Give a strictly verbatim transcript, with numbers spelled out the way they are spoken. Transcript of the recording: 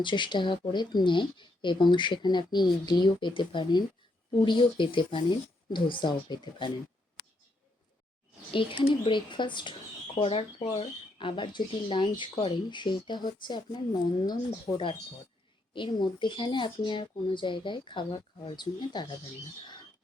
পঞ্চাশ টাকা করে নেয় এবং সেখানে আপনি ইডলিও পেতে পারেন, পুরিও পেতে পারেন, ধোসাও পেতে পারেন। এখানে ব্রেকফাস্ট করার পর আবার যদি লাঞ্চ করেন, সেইটা হচ্ছে আপনার নন্দন ঘোরার পর। এর মধ্যেখানে আপনি আর কোনো জায়গায় খাবার খাওয়ার জন্য দাঁড়াবেন না।